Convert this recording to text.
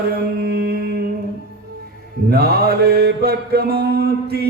நாலு பக்கமும்.